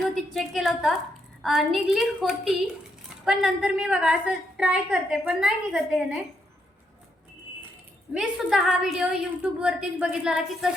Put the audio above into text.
होती, चेक केलं होतं, निघली होती, पण नंतर मी बघा असं ट्राय करते पण नाही निघत आहे. नाही, मी सुद्धा हा व्हिडिओ यूट्यूबवरतीच बघितला की कशी.